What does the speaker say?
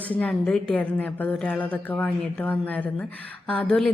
ഞണ്ട് കിട്ടിയായിരുന്നേ. അപ്പോൾ അതൊരാളതൊക്കെ വാങ്ങിയിട്ട് വന്നായിരുന്നു. അതുപോലെ.